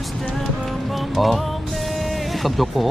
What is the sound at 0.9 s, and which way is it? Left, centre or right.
Music, centre.